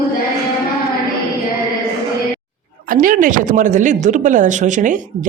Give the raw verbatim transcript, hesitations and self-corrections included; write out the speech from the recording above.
ಹನ್ನೆರಡನೇ ಶತಮಾನದಲ್ಲಿ ದುರ್ಬಲರ ಶೋಷಣೆ.